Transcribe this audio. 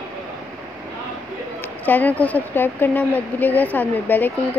Channel को subscribe करना मत भूलिएगा, साथ में बेल आइकन को।